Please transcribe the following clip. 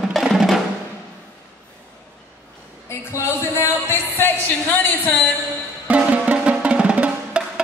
And closing out this section, Huntington.